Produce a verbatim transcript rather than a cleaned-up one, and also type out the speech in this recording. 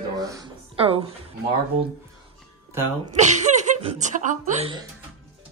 Door. Oh. Marble tile. Ciao.